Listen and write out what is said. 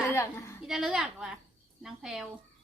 เรื่อง ที่จะเลือกว่ะนางแพรว